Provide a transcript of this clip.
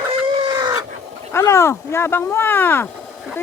Ano? Yabang mo ah. Ito.